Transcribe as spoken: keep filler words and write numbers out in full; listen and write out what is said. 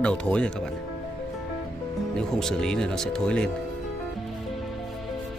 Đầu thối rồi các bạn. Nếu không xử lý thì nó sẽ thối lên.